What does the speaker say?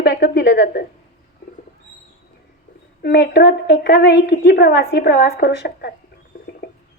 Backup दिलं जातं. मेट्रोत एकावेळी किती प्रवासी प्रवास करू शकतात?